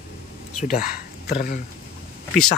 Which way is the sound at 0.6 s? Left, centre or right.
Left.